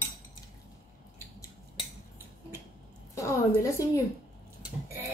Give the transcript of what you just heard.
Oh, là c'est mieux.